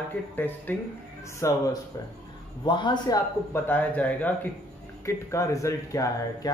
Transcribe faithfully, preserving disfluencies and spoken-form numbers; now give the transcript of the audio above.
के testing servers पे। वहां से आपको बताया जाएगा कि किट का रिजल्ट क्या है, क्या।